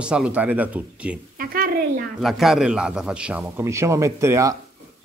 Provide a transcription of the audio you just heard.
Salutare da tutti. La carrellata. La carrellata facciamo. Cominciamo a mettere a